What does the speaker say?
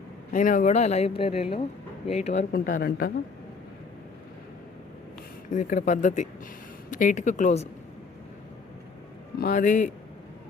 అయినా కూడా లైబ్రరీలో 8 వరకు ఉంటారంట. ఇది ఇక్కడ పద్ధతి, 8కి క్లోజ్. మాది.